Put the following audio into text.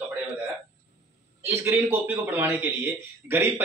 कपड़े वगैरह। इस ग्रीन कॉपी को बनवाने के लिए गरीब।